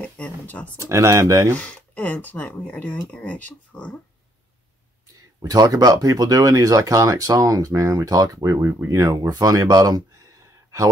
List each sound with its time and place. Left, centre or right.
0.0 s a sound: centre
0.7 s speech: right
1.6 s speech: left
5.4 s speech: right
8.5 s speech: right
8.8 s speech: right